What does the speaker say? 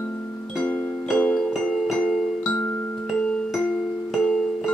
(no speech)